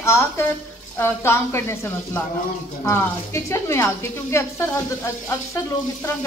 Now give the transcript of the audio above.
आकर काम करने से मसला ना, हाँ, किचन में आके, क्योंकि अक्सर लोग इस तरह।